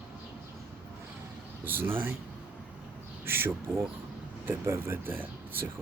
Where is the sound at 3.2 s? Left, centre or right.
Right.